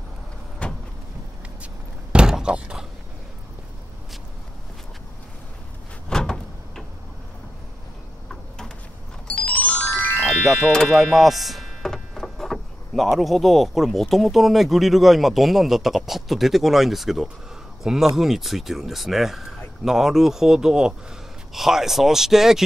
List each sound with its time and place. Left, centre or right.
0.6 s vehicle: centre
2.1 s a sound: centre
6.0 s door: centre
9.3 s music: left
10.1 s music: right
10.4 s speech: centre